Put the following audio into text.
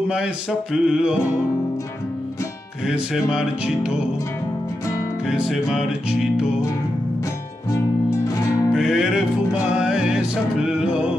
Esa flor que se marchitó, que se marchitó. Perfuma esa flor.